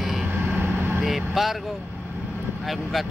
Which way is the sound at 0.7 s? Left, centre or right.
Right.